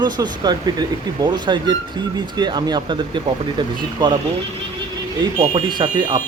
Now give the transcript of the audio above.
1500 square ফিটের একটি বড় সাইজের 3 BHK আমি আপনাদেরকে প্রপার্টিটা ভিজিট করাবো। এই প্রপার্টির সাথে।